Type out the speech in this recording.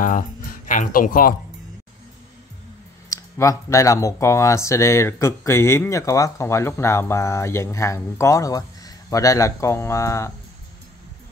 Hàng tồn kho. Vâng, đây là một con CD cực kỳ hiếm nha các bác, không phải lúc nào mà dạng hàng cũng có đâu bác. Và đây là con.